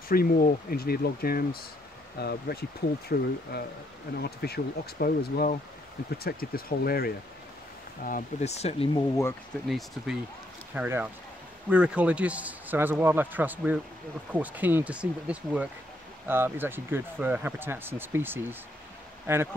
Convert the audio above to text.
Three more engineered log jams. We've actually pulled through an artificial oxbow as well and protected this whole area. But there's certainly more work that needs to be carried out. We're ecologists, so as a wildlife trust, we're of course keen to see that this work is actually good for habitats and species. And of course,